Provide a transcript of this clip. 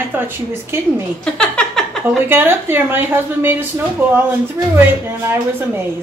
I thought she was kidding me. But we got up there, my husband made a snowball and threw it, and I was amazed.